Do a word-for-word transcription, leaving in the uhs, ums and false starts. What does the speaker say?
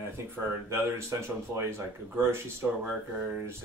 I think for the other essential employees like grocery store workers.